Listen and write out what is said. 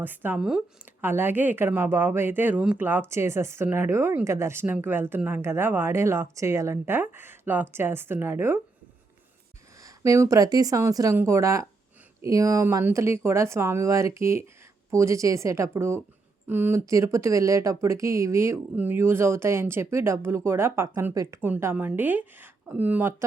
వస్తాము. అలాగే ఇక్కడ మా బాబు అయితే రూమ్ లాక్ చేసేస్తున్నాడు. ఇంకా దర్శనంకి వెళ్తున్నాం కదా, వాడే లాక్ చేయాలంట, లాక్ చేస్తున్నాడు. మేము ప్రతి సంవత్సరం కూడా మంత్లీ కూడా స్వామివారికి పూజ చేసేటప్పుడు, తిరుపతి వెళ్ళేటప్పటికి ఇవి యూజ్ అవుతాయని చెప్పి డబ్బులు కూడా పక్కన పెట్టుకుంటామండి. మొత్తం.